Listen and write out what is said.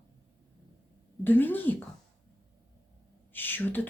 Домініка, що ти